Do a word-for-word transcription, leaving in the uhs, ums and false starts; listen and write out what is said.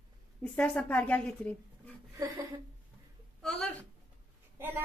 İstersen pergel getireyim. Olur.